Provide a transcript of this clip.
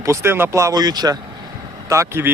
Пустив на плаваюче, так і.